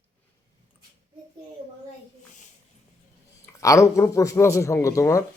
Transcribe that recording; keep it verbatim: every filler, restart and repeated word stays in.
আরো কোনো প্রশ্ন আছে সঙ্গ তোমার?